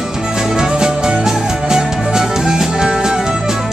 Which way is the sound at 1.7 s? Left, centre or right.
Centre.